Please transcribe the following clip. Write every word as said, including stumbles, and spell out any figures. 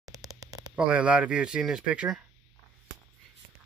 Probably a lot of you have seen this picture.